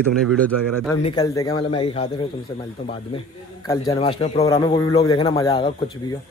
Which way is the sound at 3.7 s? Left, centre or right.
Centre.